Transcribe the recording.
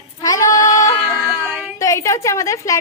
Hello, তো এটা হচ্ছে আমাদের ফ্ল্যাট।